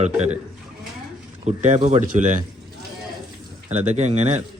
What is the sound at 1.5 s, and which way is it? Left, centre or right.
Speech, right.